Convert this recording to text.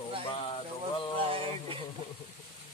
Domba double.